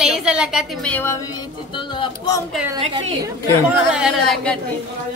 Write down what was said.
Le hice la Katy, me llevó a mí bien chistoso. La ponca yo la Katy. ¿Quién? ¿Cómo la agarré la Katy?